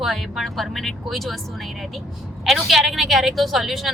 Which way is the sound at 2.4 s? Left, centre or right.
Centre.